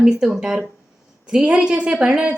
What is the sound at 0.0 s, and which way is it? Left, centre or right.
A woman's voice, centre.